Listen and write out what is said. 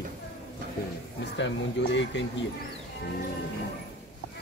Mr. Monjo A came here.